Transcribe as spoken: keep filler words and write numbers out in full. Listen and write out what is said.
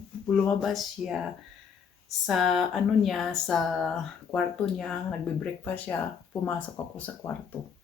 Lumabas siya sa ano niya, sa kwarto niya, nagbe-breakfast siya, pumasok ako sa kwarto.